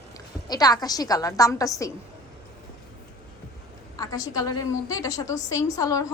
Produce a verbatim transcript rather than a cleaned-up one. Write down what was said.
এটা আকাশি কালার, দামটা সেম। আকাশি কালারের মধ্যে এটার সাথেও সেম সালোয়ার।